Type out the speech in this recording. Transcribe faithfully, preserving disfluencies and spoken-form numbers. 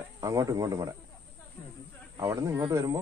അങ്ങോട്ടും ഇങ്ങോട്ടും കൂടെ. അവിടെ നിന്ന് ഇങ്ങോട്ട് വരുമ്പോൾ.